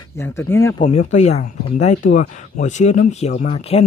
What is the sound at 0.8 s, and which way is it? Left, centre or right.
Speech, left.